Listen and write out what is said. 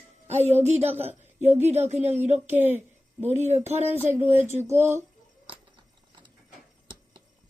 아, 여기다 그냥 이렇게 머리를 파란색으로 해주고.